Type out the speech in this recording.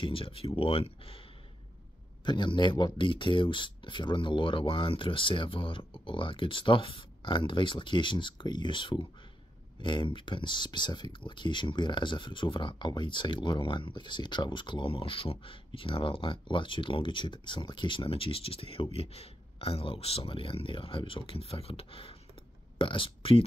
Change it if you want. Put in your network details, if you're running the LoRaWAN through a server, all that good stuff. And device locations, quite useful. You put in specific location where it is if it's over a wide site. LoRaWAN, like I say, travels kilometres, so you can have a latitude, longitude, and some location images just to help you, and a little summary in there how it's all configured. But it's